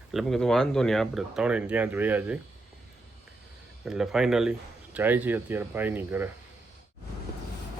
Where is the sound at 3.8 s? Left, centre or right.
Centre.